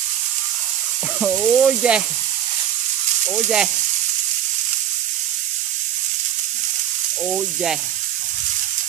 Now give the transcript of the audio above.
អូយេ អូយេ អូយេ។